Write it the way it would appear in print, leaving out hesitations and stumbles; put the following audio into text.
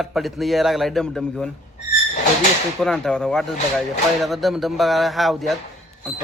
आटपाडीतनं यायला लागलाय डमडम घेऊन. कधी येतोय कोणा होता वाटच बघायची. पहिल्यांदा डमडम बघायला हा उद्यात. आणि.